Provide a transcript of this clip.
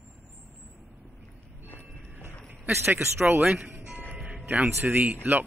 Let's take a stroll in down to the Lock